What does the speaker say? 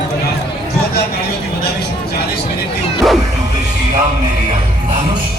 જોરદાર તાળીઓથી વધાવીશું. 40 મિનિટથી ઉપર. क्योंकि श्री राम ने लिया धनुष।